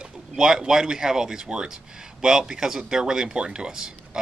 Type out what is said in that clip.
Why do we have all these words? Well, because they're really important to us.